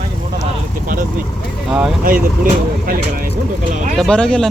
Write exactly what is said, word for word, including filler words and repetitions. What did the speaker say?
मोठा मारला ते पाडत नाही. हा का? हा, इथं पुढे खाली करा, कोण डोकं लावायचं? तर बरं गेलं.